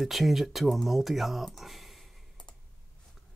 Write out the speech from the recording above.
To change it to a multi-hop.